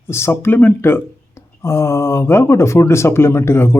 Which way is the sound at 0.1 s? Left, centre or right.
Left.